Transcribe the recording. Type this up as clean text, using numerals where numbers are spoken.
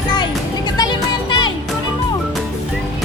Tay, dali mo yan, Tay. Kunin mo.